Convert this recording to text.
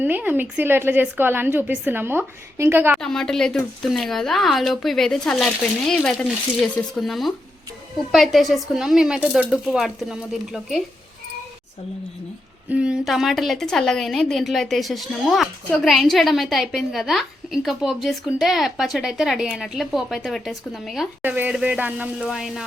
మిక్సీలో ఎట్లా చేసుకోవాలని చూపిస్తున్నాము. ఇంకా టమాటాలు అయితే ఉడుకుతున్నాయి కదా, ఆ లోపు ఇవైతే చల్లారిపోయినాయి. ఇవైతే మిక్సీ చేసేసుకుందాము. ఉప్పు అయితే వేసేసుకుందాం. మేమైతే దొడ్డు ఉప్పు వాడుతున్నాము దీంట్లోకి. టమాటాలు అయితే చల్లగా అయినాయి, దీంట్లో అయితే వేసేసినాము. సో గ్రైండ్ చేయడం అయితే అయిపోయింది కదా, ఇంకా పోపు చేసుకుంటే పచ్చడి అయితే రెడీ అయినట్లే. పోపు అయితే పెట్టేసుకుందాం. ఇక వేడి వేడి అన్నంలో అయినా.